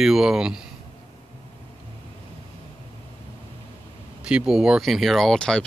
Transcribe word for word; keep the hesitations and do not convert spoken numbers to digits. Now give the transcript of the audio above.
Um, people working here, all types.